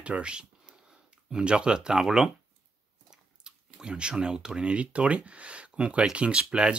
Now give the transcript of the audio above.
Matters, un gioco da tavolo, qui non ci sono né autori né editori, comunque è il King's Pledge.